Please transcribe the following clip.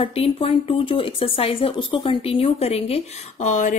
13.2 जो एक्सरसाइज है उसको कंटिन्यू करेंगे और।